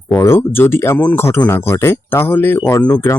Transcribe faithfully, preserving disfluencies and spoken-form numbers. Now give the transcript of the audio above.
পরও যদি এমন ঘটনা ঘটে, তাহলে অন্য গ্রাম।